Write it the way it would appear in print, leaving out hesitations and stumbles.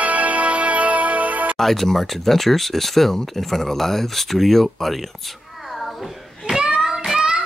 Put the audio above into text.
Ides of March Adventures is filmed in front of a live studio audience. No, no.